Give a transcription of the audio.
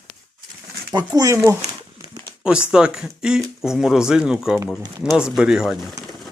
Пакуємо ось так і в морозильну камеру на зберігання.